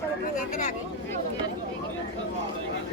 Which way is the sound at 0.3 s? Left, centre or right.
Left.